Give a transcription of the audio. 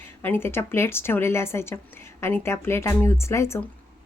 आणि त्याच्या प्लेट्स ठेवलेल्या असायच्या आणि त्या प्लेट आम्ही उचलायचो.